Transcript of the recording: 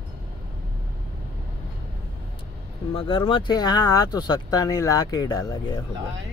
मगरमच्छ यहाँ आ तो सकता नहीं, ला के ही डाला गया होगा।